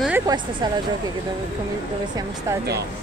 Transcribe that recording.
Non è questa sala giochi dove siamo stati? No.